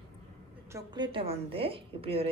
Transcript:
சாக்லேட்டை வந்து இப்படி ஒரு